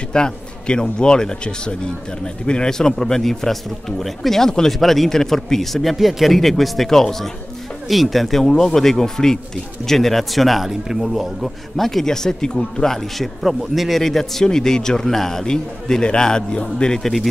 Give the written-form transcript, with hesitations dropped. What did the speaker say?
Città che non vuole l'accesso ad internet, quindi non è solo un problema di infrastrutture. Quindi quando si parla di Internet for Peace dobbiamo chiarire queste cose. Internet è un luogo dei conflitti generazionali in primo luogo, ma anche di assetti culturali, cioè proprio nelle redazioni dei giornali, delle radio, delle televisioni.